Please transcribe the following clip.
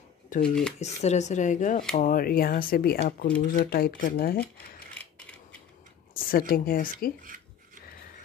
तो ये इस तरह से रहेगा और यहाँ से भी आपको लूज़ और टाइट करना है, सेटिंग है इसकी।